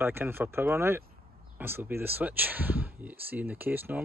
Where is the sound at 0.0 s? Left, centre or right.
Centre.